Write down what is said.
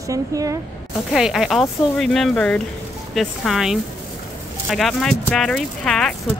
In here. Okay, I also remembered this time I got my battery pack, which